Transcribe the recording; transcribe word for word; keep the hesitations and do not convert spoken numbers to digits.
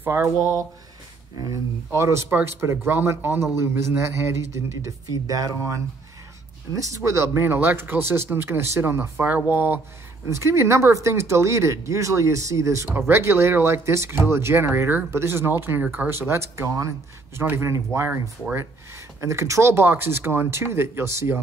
Firewall. And Autosparks put a grommet on the loom. Isn't that handy? Didn't need to feed that on. And this is where the main electrical system's gonna sit on the firewall. And there's gonna be a number of things deleted. Usually you see this a regulator like this control a generator, but this is an alternator car, so that's gone. There's not even any wiring for it. And the control box is gone too that you'll see on